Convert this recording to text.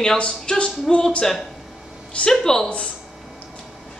Else, just water. Simples.